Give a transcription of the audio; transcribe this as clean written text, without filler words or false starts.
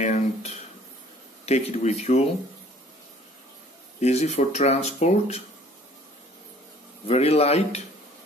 And take it with you. Easy for transport, very light.